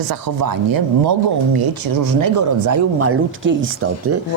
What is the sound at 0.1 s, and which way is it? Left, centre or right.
Speech, right.